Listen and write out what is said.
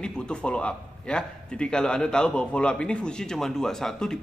Ini butuh follow up ya. Jadi kalau Anda tahu bahwa follow up ini fungsinya cuma dua. Satu,